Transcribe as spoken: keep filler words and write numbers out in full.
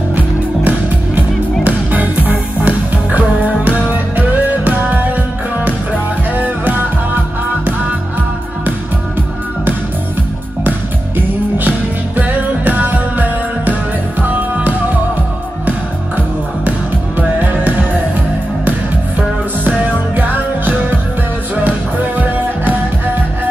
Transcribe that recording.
Come Eva incontra Eva, incidentalmente oh, come forse un gancio teso al cuore.